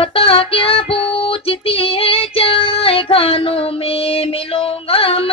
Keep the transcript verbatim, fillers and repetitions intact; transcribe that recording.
पता क्या पूछती है चाय खानों में मिलूंगा।